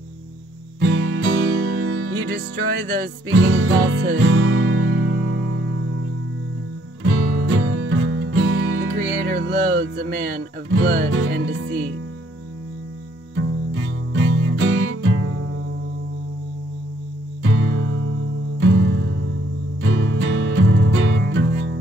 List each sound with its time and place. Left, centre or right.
0.7 s music: right
7.1 s music: right
13.4 s music: right
17.4 s music: right